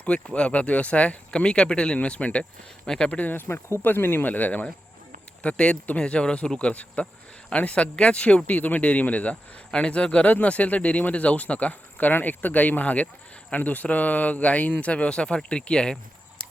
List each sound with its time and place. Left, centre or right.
0.3 s speech: left
3.1 s speech: left
3.4 s speech: left
3.8 s speech: left
4.3 s speech: left